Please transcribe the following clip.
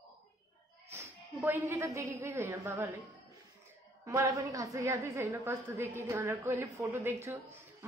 बहिनीले त देखेकै छैन बाबालाई, मलाई पनि खासै यादै छैन कस्तो देखेको थियो भनेर। कहिले फोटो देख्छु।